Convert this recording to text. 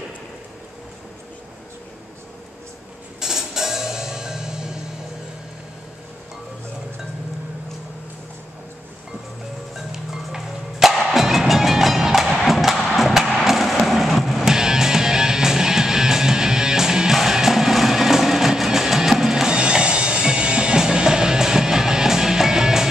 (no speech)